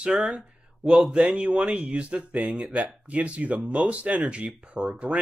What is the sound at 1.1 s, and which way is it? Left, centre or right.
Speech, right.